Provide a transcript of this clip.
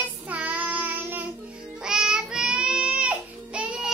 Son, and whoever.